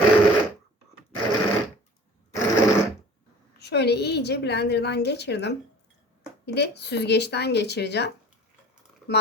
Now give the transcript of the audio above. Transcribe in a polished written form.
Şöyle iyice blenderdan geçirdim. Bir de süzgeçten geçireceğim.